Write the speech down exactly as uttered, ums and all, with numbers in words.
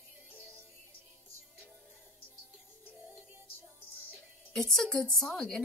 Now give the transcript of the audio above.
It's a good song, and